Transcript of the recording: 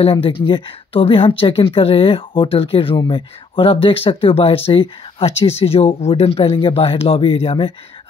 पहले हम देखेंगे। तो अभी हम चेक इन कर रहे हैं होटल के रूम में और आप देख सकते हो बाहर से ही अच्छी सी जो वुडन पैनलिंग है बाहर लॉबी एरिया में।